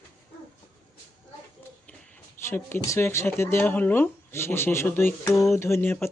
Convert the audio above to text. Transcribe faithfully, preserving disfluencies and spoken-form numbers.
সব কিছু একসাথে দেওয়া হলো। শেষে শুধু একটু ধনিয়া পাতা।